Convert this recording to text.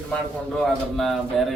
ಮಾಡಿಕೊಂಡು ಅದನ್ನ ಬೇರೆ.